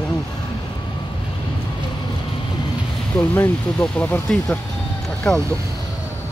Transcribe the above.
Un commento dopo la partita a caldo.